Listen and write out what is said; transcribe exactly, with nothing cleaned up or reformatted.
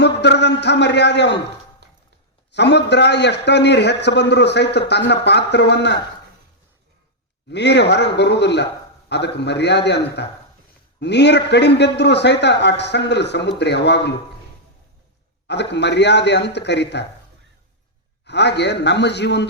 ಸಮುದ್ರದಂಥ ಮರ್ಯಾದೆ ಅವನು. ಸಮುದ್ರ ಎಷ್ಟ ನೀರು ಹೆಚ್ಚು ಬಂದರೂ ಸಹಿತ ತನ್ನ ಪಾತ್ರವನ್ನ ಮೀರಿ ಹೊರಗೆ ಬರುವುದಿಲ್ಲ, ಅದಕ್ಕೆ ಮರ್ಯಾದೆ ಅಂತ. ನೀರು ಕಡಿಮೆ ಬಿದ್ದರೂ ಸಹಿತ ಅಟ್ಸಂಗಲ್ ಸಮುದ್ರ ಯಾವಾಗಲೂ, ಅದಕ್ಕೆ ಮರ್ಯಾದೆ ಅಂತ ಕರೀತಾರೆ. ಹಾಗೆ ನಮ್ಮ ಜೀವನದ.